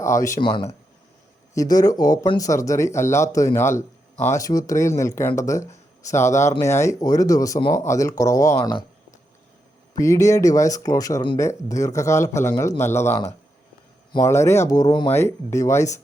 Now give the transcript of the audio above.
ആവശ്യമാണ്. ഇതൊരു open surgery അല്ലാത്തതിനാൽ ആശുപത്രിയിൽ നിൽക്കേണ്ടത് സാധാരണയായി ഒരു ദിവസമോ അതിൽ കുറവോ ആണ്. PDA device ക്ലോഷറിൻ്റെ ദീർഘകാല ഫലങ്ങൾ നല്ലതാണ്. വളരെ അപൂർവമായി ഡിവൈസ്.